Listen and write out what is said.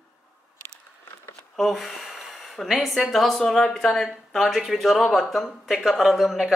Of. Neyse, daha sonra bir tane daha önceki videolarıma baktım. Tekrar aradığım ne kadar.